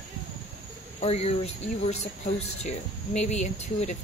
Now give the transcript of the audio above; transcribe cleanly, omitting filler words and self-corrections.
Or you were supposed to. Maybe intuitive.